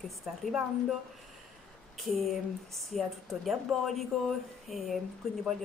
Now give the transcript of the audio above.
Che sta arrivando, che sia tutto diabolico, e quindi voglio.